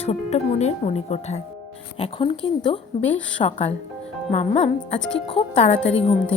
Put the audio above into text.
ছোট্ট মনের মণিকোঠায়। এখন কিন্তু বেশ সকাল। মাম্মাম আজকে খুব তাড়াতাড়ি ঘুম থেকে।